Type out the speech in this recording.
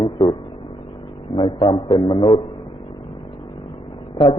งสุด ในความเป็นมนุษย์ ถ้า